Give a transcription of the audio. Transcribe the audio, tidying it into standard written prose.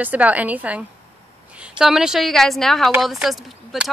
Just about anything. So I'm going to show you guys now how well this does.